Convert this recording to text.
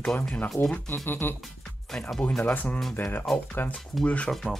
Däumchen nach oben. Ein Abo hinterlassen wäre auch ganz cool. Schaut mal auf